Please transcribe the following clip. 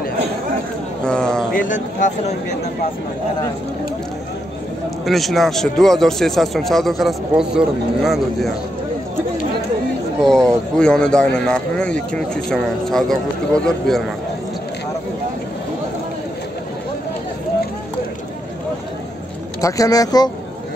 Ha. Beldan pastini, beldan pastini. Ini narxi 2300 so'm savdo qilasiz, bozor nadodi. Xo'p, bu yonidagi narxini 2300 so'm savdo qilibdi, bozor bermadi. Takami aka?